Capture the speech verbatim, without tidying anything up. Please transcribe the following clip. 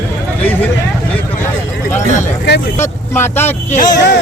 ಜೈ Hind, ಜೈ Karnataka. ಮಾತಾ ಕಿ.